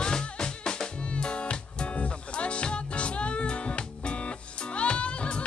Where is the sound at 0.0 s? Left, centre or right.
Left.